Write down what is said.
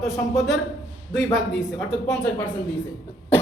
সম্পদের দুই ভাগ দিয়েছে, অর্থাৎ 50% দিয়েছে।